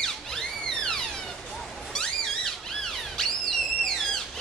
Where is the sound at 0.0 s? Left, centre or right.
Centre.